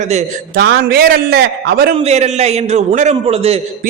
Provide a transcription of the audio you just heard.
தான் வேறல்ல அவரும் வேறல்ல என்று உணரும் பொழுது.